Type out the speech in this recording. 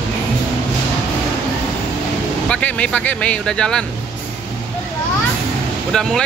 Pakai Mei, udah jalan. Udah mulai.